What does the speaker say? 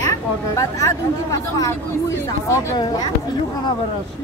Okay. But I don't give a fuck who is out. Okay, you can have a.